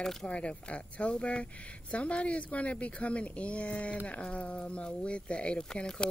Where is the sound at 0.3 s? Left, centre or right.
Left.